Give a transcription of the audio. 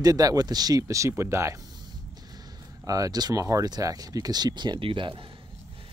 Did that with the sheep, the sheep would die just from a heart attack, because sheep can't do that.